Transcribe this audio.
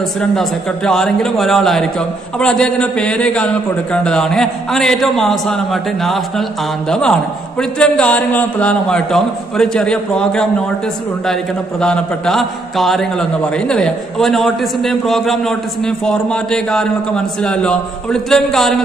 പ്രസിഡന്റോ സെക്രട്ടറിയോ ആരെങ്കിലും ഒരാളായിരിക്കും. അപ്പോൾ അദ്ദേഹത്തിന്റെ പേര് കാര്യങ്ങൾ കൊടുക്കേണ്ടതാണ്. അങ്ങനെ ഏറ്റവും അവസാനമായിട്ട് നാഷണൽ ആന്തമാണ്. അപ്പോൾ ഇത്രയും കാര്യങ്ങളാണ് പ്രധാനമായിട്ടും ഒരു ചെറിയ പ്രോഗ്രാം നോട്ടീസിൽ ഉണ്ടായിരിക്കേണ്ട പ്രധാനപ്പെട്ട കാര്യങ്ങൾ എന്ന് പറയുന്നത്. അപ്പോൾ നോട്ടീസിന്റെയും പ്രോഗ്രാം നോട്ടീസിന്റെയും ഫോർമാറ്റ് കാര്യങ്ങളൊക്കെ മനസ്സിലായല്ലോ. അപ്പോൾ ഇത്രയും കാര്യങ്ങൾ.